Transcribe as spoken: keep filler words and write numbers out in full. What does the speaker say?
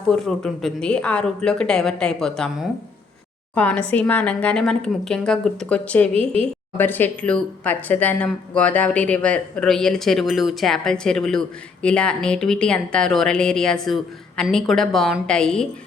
Route ఉంటుంది, ఆ రూట్లోకి divert అయిపోతాము. కోనసీమ అనగానే మనకి ముఖ్యంగా గుర్తుకొచ్చేవి కొబ్బరి చెట్లు, పచ్చదనం, గోదావరి రివర్, రొయ్యల చెరువులు, చేపల చెరువులు, ఇలా నేటివిటీ అంతా, రూరల్ ఏరియాసు అన్నీ కూడా బాగుంటాయి.